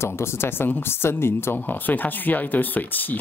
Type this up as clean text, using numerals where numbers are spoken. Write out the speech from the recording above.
种都是在森林中哈，所以它需要一堆水汽。